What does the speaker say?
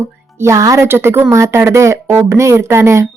ಯಾರ ಜೊತೆಗೂ ಮಾತಾಡದೆ ಒಬ್ನೇ ಇರ್ತಾನೆ.